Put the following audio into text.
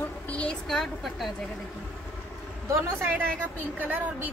ये इसका दुपट्टा आ जाएगा, देखिए दोनों साइड आएगा पिंक कलर और बीच।